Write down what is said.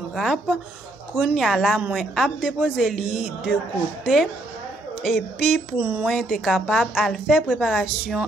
Rap. Kounya la mwen ap depoze li de kote. Epi pou mwen te kapab al fè preparasyon.